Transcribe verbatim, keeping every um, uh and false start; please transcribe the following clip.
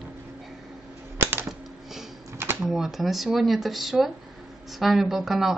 Вот, а на сегодня это все. С вами был канал.